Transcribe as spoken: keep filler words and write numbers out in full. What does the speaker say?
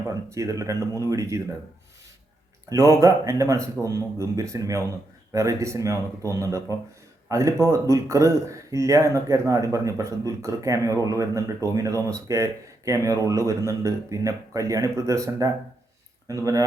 ചെയ്തിട്ടുള്ള രണ്ട് മൂന്ന് വീഡിയോ ചെയ്തിട്ടുണ്ടായിരുന്നു. ലോക എന്റെ മനസ്സിൽ തോന്നുന്നു ഗംഭീര സിനിമയാവുന്നു, വെറൈറ്റി സിനിമയാവുന്നൊക്കെ തോന്നുന്നുണ്ട്. അപ്പോൾ അതിലിപ്പോൾ ദുൽഖർ ഇല്ല എന്നൊക്കെയായിരുന്നു ആദ്യം പറഞ്ഞത്. പക്ഷേ ദുൽഖർ ക്യാമിയോ റോളിൽ വരുന്നുണ്ട്, ടൊവിനോ തോമസ് ക്യാമിയോ റോളിൽ വരുന്നുണ്ട്. പിന്നെ കല്യാണി പ്രിയദർശന്റെ എന്ന് പറഞ്ഞാൽ.